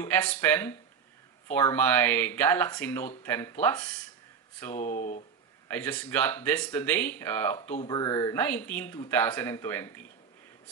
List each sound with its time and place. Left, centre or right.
0.0 s speech: centre
4.7 s speech: left
5.7 s speech: centre